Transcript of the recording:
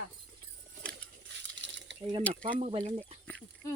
Ai ga mak pam mak bai lan de.